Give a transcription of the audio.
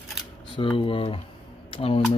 So I don't remember.